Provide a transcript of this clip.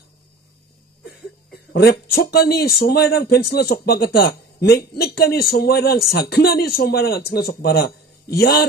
Repchokani somoirang pencil-na sokba gita, neng·nikani somoirang, saknani somoirang an·chingna sokbara, ia.